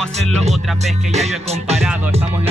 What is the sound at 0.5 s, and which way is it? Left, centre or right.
Music, centre.